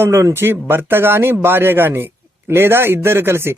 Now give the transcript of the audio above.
నుంచి భర్త గాని భార్య గాని లేదా ఇద్దరు కలిసి.